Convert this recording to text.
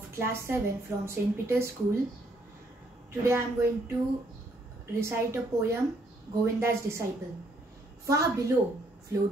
Class 7 from St. Peter's School. Today I am going to recite a poem, Govinda's Disciple. Far below flowed